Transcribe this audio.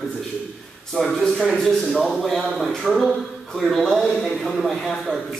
Position. So I've just transitioned all the way out of my turtle, clear the leg, and come to my half guard position.